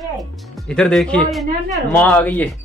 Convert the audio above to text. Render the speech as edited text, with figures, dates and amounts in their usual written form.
इधर देखिए माँ आ गई है।